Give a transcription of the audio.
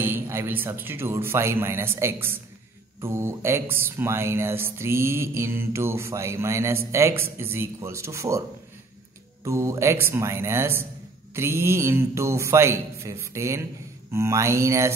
I will substitute 5 minus x. 2x minus 3 into 5 minus x is equals to 4. 2x minus 3 into 5, 15 minus.